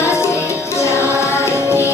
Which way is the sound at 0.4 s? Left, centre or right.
Left.